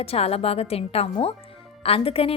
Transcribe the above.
చాలా బాగా తింటాము. అందుకనే.